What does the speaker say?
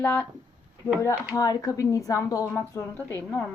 İlla böyle harika bir nizamda olmak zorunda değil. Normal.